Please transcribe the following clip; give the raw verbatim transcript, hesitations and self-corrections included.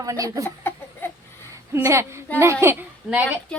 பண்ணியிருக்குது. நெ- நெ- நகை.